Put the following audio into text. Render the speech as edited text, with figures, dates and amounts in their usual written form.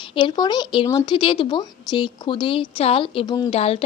এরপরে এর মধ্যে দিয়ে দেবো যেই খুদে চাল এবং ডালটা।